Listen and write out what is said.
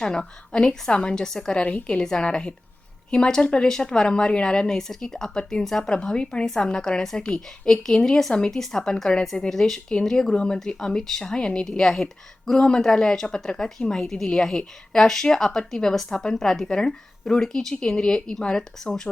अनेक सामंजस्य करारही केले जाणार आहेत. हिमाचल प्रदेशात वारंवार येणाऱ्या नैसर्गिक आपत्तींचा प्रभावीपणे सामना करण्यासाठी एक केंद्रीय समिती स्थापन करण्याचे निर्देश केंद्रीय गृहमंत्री अमित शहा यांनी दिले आहेत. गृह मंत्रालयाच्या पत्रकात ही माहिती दिली आहे. राष्ट्रीय आपत्ती व्यवस्थापन प्राधिकरण, रुडकीची केंद्रीय इमारत संशोधन.